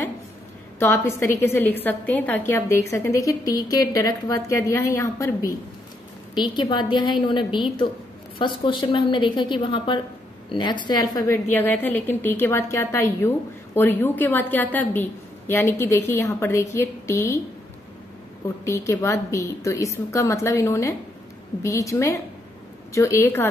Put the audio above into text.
तो आप इस तरीके से लिख सकते हैं ताकि आप देख सकें। देखिए टी के डायरेक्ट बाद क्या दिया है यहाँ पर बी, टी के बाद दिया है इन्होंने बी। तो फर्स्ट क्वेश्चन में हमने देखा कि वहां पर नेक्स्ट अल्फाबेट दिया गया था, लेकिन टी के बाद क्या आता है यू, और यू के बाद क्या आता है बी। यानी कि देखिए यहाँ पर देखिए टी और टी के बाद बी, तो इसका मतलब इन्होंने बीच में जो एक